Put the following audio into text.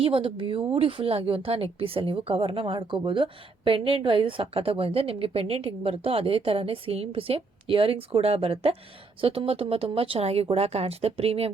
ಈ ಒಂದು ಬ್ಯೂಟಿಫುಲ್ ಆಗಿರುವಂಥ ನೆಕ್ ಪೀಸಲ್ಲಿ ನೀವು ಕವರ್ನ ಮಾಡ್ಕೋಬೋದು. ಪೆಂಡೆಂಟ್ ವೈಸ್ ಸಖತ್ತಾಗಿ ಬಂದಿದೆ. ನಿಮಗೆ ಪೆಂಡೆಂಟ್ ಹೆಂಗೆ ಬರುತ್ತೋ ಅದೇ ಥರನೇ same to same earrings ಕೂಡ ಬರುತ್ತೆ. ಸೊ ತುಂಬ ತುಂಬ ತುಂಬ ಚೆನ್ನಾಗಿ ಕೂಡ ಕಾಣಿಸುತ್ತೆ. ಪ್ರೀಮಿಯಂ.